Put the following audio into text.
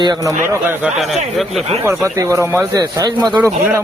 એક નંબર હો, કાંઈ ઘટે નહીં. એકદમ સુપર પત્તી વાળો માલ છે. સાઈઝમાં થોડુંક ઝીણા.